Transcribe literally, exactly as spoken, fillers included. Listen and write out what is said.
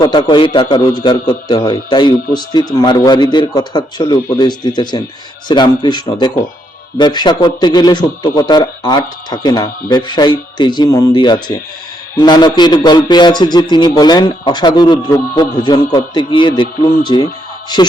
কথা কয়ে টাকা রোজগার করতে হয়। তাই উপস্থিত মারোয়ারিদের কথাচ্ছলে উপদেশ দিতেছেন শ্রীরামকৃষ্ণ, দেখো, ব্যবসা করতে গেলে সত্য কথার আট থাকে না, ব্যবসায় তেজি মন্দি আছে। নানকের গল্পে আছে যে তিনি বলেন, অসাধুর দ্রব্য ভোজন করতে গিয়ে দেখলুম যে সে।